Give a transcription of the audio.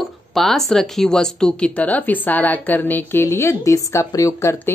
पास रखी वस्तु की तरफ इशारा करने के लिए दिस का प्रयोग करते।